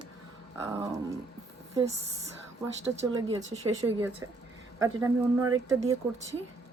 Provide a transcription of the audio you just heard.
Face ওয়াশটা চলে গিয়েছে, শেষ হয়ে গিয়েছে, বাট এটা আমি অন্য আরেকটা দিয়ে করছি।